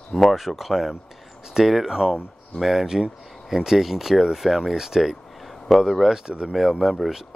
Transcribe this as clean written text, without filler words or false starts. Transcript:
martial clan stayed at home managing and taking care of the family estate, while the rest of the male members